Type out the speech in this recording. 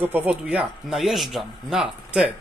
Powodu ja najeżdżam na te